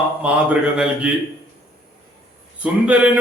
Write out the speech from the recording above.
മാതൃക നൽകി. സുന്ദരനും.